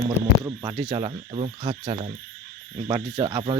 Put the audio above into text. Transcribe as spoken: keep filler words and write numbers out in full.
নম্বর মন্ত্র, বাটি চালান এবং হাত চালান। বাটি চা আপনার।